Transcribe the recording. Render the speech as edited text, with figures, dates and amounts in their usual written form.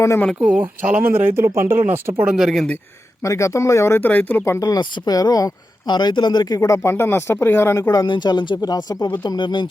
మనకు చాలామంది రైతులు పంటలు నష్టపోవడం జరిగింది. మరి గతంలో ఎవరైతే రైతులు పంటలు నష్టపోయారో ఆ రైతులందరికీ కూడా పంట నష్టపరిహారాన్ని కూడా అందించాలని చెప్పి రాష్ట్ర ప్రభుత్వం నిర్ణయించింది.